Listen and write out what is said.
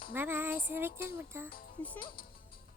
Bay bay, seni beklerim burada.